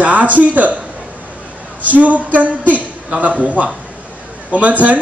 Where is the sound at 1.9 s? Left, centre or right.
Right.